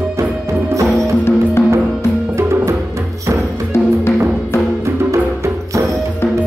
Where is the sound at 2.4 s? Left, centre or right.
Right.